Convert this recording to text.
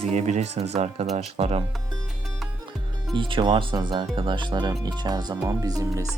İzleyebilirsiniz arkadaşlarım. İyi ki varsınız arkadaşlarım. İyi ki her zaman bizimlesiniz.